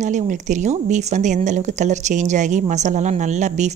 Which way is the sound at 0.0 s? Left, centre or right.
Right.